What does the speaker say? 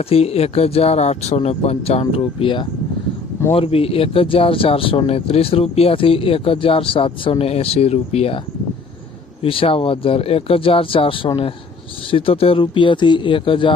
થી 1855 રૂપિયા. મોરબી 1430 રૂપિયાથી 1780 રૂપિયા. વિસાવદર 1477 રૂપિયાથી 1000.